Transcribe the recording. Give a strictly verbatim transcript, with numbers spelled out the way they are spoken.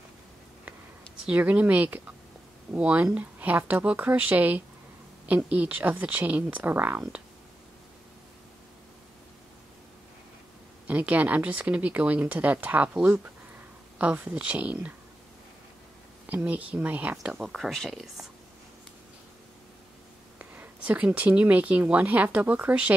So you're gonna make one half double crochet in each of the chains around. And again, I'm just gonna be going into that top loop of the chain and making my half double crochets. So continue making one half double crochet.